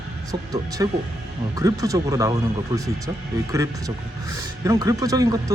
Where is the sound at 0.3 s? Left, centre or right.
Centre.